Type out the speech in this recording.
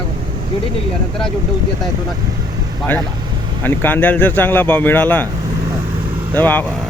किडी निघाल्यानंतर अजून डोस देता येतो ना बागाला. आणि कांद्याला जर चांगला भाव मिळाला तर.